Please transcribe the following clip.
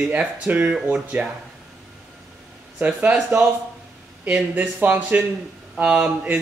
F2 or jack. So first off, in this function is